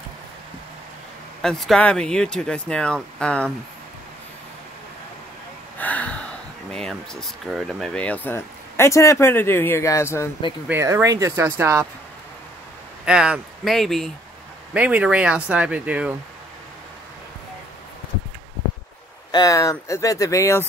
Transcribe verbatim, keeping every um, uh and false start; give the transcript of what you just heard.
I'm subscribing YouTube just now. Um, man, I'm so screwed up my videos. I tend to put to do here, guys, and make a video. The rain just just stopped. Um, maybe, maybe the rain outside would do. Um, it's been the videos.